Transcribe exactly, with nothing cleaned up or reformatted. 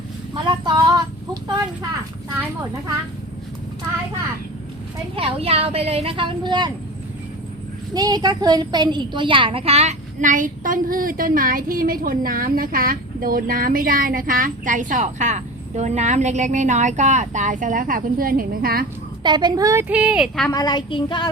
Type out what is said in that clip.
มะละกอทุกต้นค่ะ ตายหมดนะคะ ตายค่ะ เป็นแถวยาวไปเลยนะคะเพื่อนๆ นี่ก็คือเป็นอีกตัวอย่างนะคะ ในต้นพืชต้นไม้ที่ไม่ทนน้ำนะคะ โดนน้ำไม่ได้นะคะ ใจเสาะค่ะ โดนน้ำเล็กๆน้อยๆก็ตายซะแล้วค่ะเพื่อนๆเห็นไหมคะ แต่เป็นพืชที่ทำอะไรกินก็อ